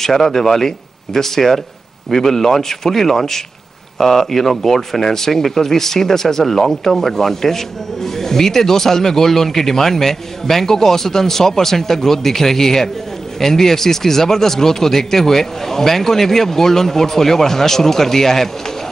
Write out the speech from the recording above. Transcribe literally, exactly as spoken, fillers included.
Dussehra Diwali this year we will launch, fully launch, uh, you know, gold financing because we see this as a long-term advantage. बीते दो साल में gold loan की demand में बैंकों को औसतन सौ परसेंट तक ग्रोथ दिख रही है। N B F C की ज़बरदस्त ग्रोथ को देखते हुए बैंकों ने भी अब gold loan portfolio बढ़ाना शुरू कर दिया है।